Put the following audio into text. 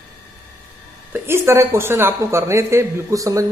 तो इस तरह क्वेश्चन आपको करने थे, बिल्कुल समझ।